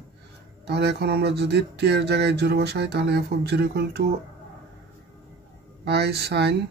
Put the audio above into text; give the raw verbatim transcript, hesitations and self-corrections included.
তাহলে এখন আমরা যদি টি এর জায়গায় জিরো বসাই, তাহলে f of zero equal to i sine।